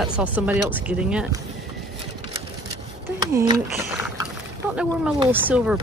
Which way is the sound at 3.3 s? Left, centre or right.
Centre.